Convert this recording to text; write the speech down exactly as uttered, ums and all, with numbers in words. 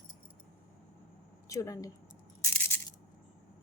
చూడండి.